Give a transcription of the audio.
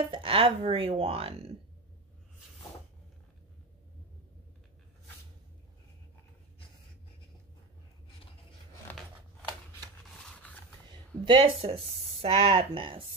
Everyone. This is sadness.